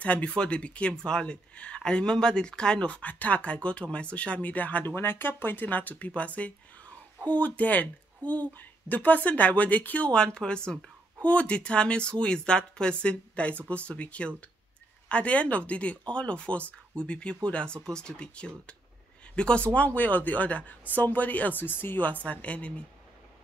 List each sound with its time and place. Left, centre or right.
0.0 s speech: centre
8.2 s speech: right
8.5 s speech: left